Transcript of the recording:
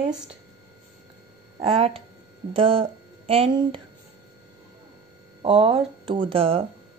Placed at the end or to the